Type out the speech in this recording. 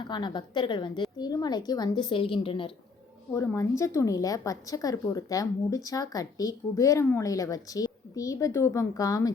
பக்தர்கள் வந்து திருமலைக்கு வந்து செல்கின்றனர். ஒரு மஞ்சள் துணியில் பச்சை கற்பூரத்தை முடிச்சா கட்டி குபேர மூலையில் வச்சு தீப தூபம் காமிச்சு.